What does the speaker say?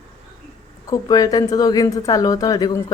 खूप वेळ त्यांचं दोघींचं चालू होतं हळदी कुंकू.